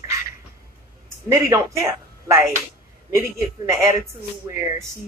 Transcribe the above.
Nitty don't care. Like, Nitty gets in the attitude where she